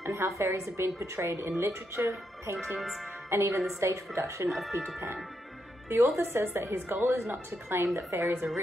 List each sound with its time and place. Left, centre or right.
0.0 s a woman's voice: right
2.0 s speech: right
3.3 s a woman's voice: right
4.5 s speech: centre
5.9 s a woman's voice: right
7.9 s a woman's voice: right